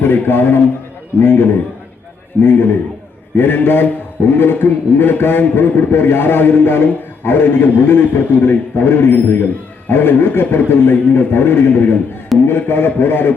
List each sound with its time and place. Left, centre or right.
0.0 s a man's voice: left